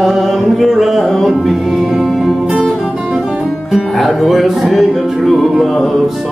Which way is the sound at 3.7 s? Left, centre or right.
Centre.